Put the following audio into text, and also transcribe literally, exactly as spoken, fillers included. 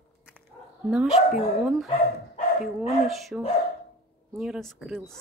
Наш пион, пион еще не раскрылся.